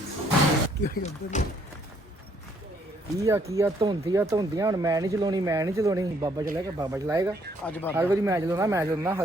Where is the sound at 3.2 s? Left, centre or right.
Centre.